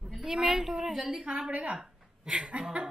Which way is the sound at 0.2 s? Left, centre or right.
Centre.